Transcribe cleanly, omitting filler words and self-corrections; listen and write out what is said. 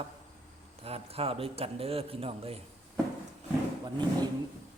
ทานข้าวด้วยกันเด้อพี่น้องเอ้ย วันนี้มี